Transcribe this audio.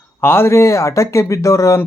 ಆದರೆ ಹಠಕ್ಕೆ ಬಿದ್ದವರ.